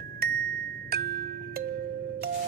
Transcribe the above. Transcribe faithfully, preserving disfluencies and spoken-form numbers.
(no speech)